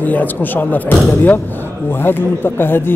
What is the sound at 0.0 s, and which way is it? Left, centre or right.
Speech, left.